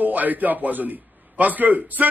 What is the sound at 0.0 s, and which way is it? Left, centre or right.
A man's voice, right.